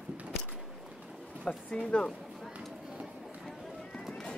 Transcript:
Hasina.